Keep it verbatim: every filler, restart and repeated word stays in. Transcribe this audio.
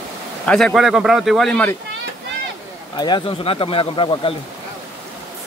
Ahí se acuerda de comprar otro igual, Mari. Allá en Sonsonate me voy a comprar guacales.